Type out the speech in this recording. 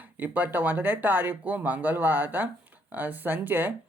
21ನೇ ತಾರೀಕು ಮಂಗಳವಾರದ ಸಂಜೆ.